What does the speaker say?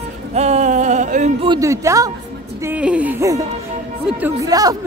Un bout de temps des photographes.